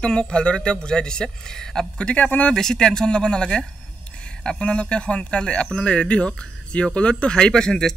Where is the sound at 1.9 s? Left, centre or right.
Left.